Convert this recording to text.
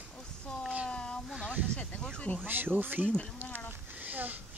Og så Mona ble sett i går, så ringte Så fin. Om det her da.